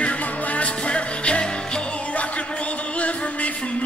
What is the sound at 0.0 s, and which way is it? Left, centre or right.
Music, left.